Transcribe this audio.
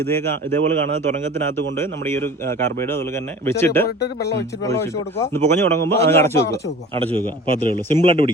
ഇതേപോലെ കാണുന്ന തുരങ്കത്തിനകത്ത് കൊണ്ട് നമ്മുടെ ഈ ഒരു കാർബൈഡ് അതുപോലെ തന്നെ വെച്ചിട്ട് വെള്ളം ഒഴിച്ച് കൊടുക്കുക. ഒന്ന് പുകഞ്ഞു തുടങ്ങുമ്പോൾ അത് അടച്ചു വെക്കുക. അടച്ചു വെക്കുക. അപ്പോൾ അത്രേ ഉള്ളൂ. സിമ്പിളായിട്ട് പിടിക്കും.